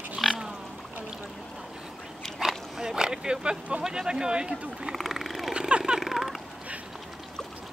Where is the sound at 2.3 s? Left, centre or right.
Centre.